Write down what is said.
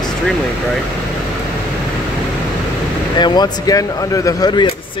Extremely bright. And once again, under the hood, we have the